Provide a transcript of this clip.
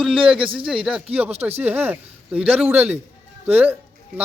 লইয়া গেছি যে এটা কি অবস্থা হয়েছে। হ্যাঁ, তো এটারে উড়াইলে তো।